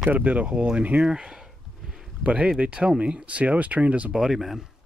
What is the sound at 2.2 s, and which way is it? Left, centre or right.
Speech, right.